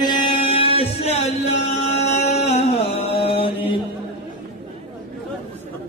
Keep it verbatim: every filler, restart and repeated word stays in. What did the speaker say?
سلام.